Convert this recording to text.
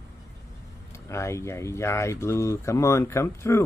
Ay, ay, ay, blue. Come on, come through.